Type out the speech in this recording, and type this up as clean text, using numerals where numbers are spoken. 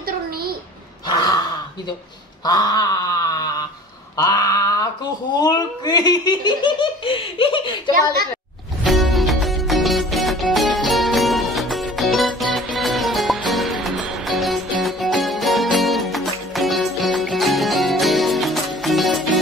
Turun nih. Ah, gitu. Ah, aku Hulk. Coba lihat.